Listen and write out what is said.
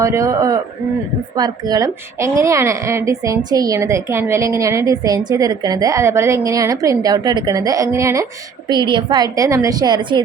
ഓരോ വർക്കുകളും എങ്ങനെയാണ് ഡിസൈൻ ചെയ്യണത്, ക്യാൻവയിൽ എങ്ങനെയാണ് ഡിസൈൻ ചെയ്തെടുക്കണത്, അതേപോലെ എങ്ങനെയാണ് പ്രിന്റ് ഔട്ട് എടുക്കണത്, എങ്ങനെയാണ് PDF ആയിട്ട് നമ്മൾ ഷെയർ ചെയ്ത്.